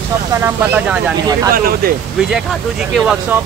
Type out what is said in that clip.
Workshop का नाम बता जहाँ जाने वाला। विजय खातू जी के वर्कशॉप।